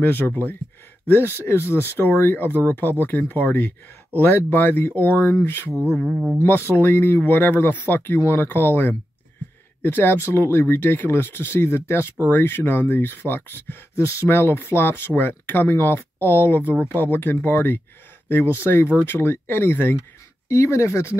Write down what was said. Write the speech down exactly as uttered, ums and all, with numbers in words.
Miserably. This is the story of the Republican Party, led by the orange Mussolini, whatever the fuck you want to call him. It's absolutely ridiculous to see the desperation on these fucks, the smell of flop sweat coming off all of the Republican Party. They will say virtually anything, even if it's